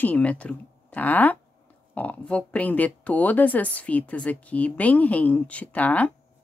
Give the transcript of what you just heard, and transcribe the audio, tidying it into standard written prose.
Centímetro, tá? Ó, vou prender todas as fitas aqui, bem rente, tá?